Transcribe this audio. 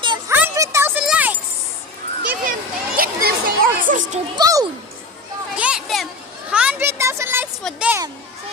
Them 100,000 likes. Give him, get them or crushed their bone. Get them 100,000 likes for them.